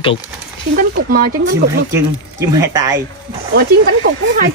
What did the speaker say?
Cục. Chim cánh cụt mà, chim cánh cụt. Chim hai chân, chim hai tay. Ủa chim cánh cụt cũng hai.